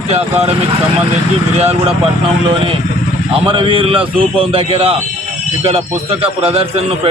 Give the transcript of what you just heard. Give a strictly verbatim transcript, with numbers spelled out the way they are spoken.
అకాడమీకి సంబంధించి మిర్యాలగూడ పట్టణంలోని అమరవీరుల స్తూపం దగ్గర ఇక్కడ పుస్తక ప్రదర్శనను.